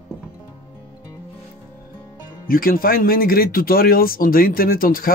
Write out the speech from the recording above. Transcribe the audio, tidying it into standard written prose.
You can find many great tutorials on the internet on how